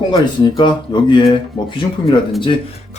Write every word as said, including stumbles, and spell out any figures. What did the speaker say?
공간이 있으니까 여기에 뭐 귀중품이라든지.